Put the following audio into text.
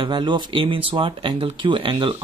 The value of A means what? Angle Q, angle